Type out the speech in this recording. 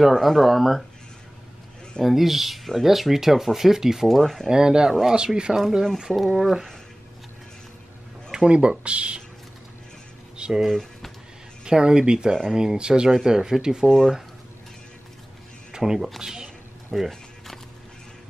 Are Under Armour, and these I guess retailed for 54, and at Ross we found them for 20 bucks. So can't really beat that. I mean, it says right there 54, 20 bucks. Okay.